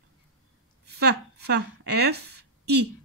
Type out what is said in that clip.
F, F, F, E.